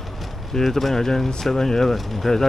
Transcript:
其实这边有一间 7-Eleven，你可以在。